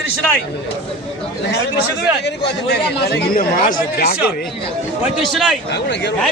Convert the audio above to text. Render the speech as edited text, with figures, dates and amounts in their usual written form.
3500 নাই, 3500 দেবেন? 3500 নাই।